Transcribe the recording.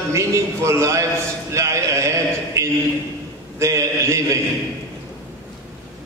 Meaningful lives lie ahead in their living.